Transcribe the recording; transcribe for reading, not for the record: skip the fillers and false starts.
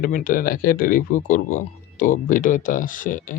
ব্যাডমিন্টনের racket review করব। তো ভিডিওটা।